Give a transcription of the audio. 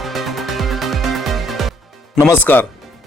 नमस्कार.